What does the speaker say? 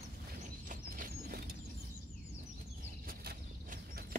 (no speech)